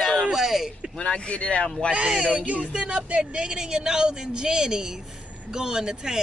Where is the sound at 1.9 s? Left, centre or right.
Right.